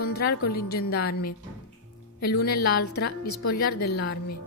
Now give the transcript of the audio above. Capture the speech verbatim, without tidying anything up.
Scontrar con li gendarmi e l'una e l'altra li spogliar dell'armi.